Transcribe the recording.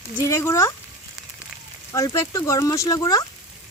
জিরে গুঁড়ো, অল্প একটু গরম মশলা গুঁড়ো।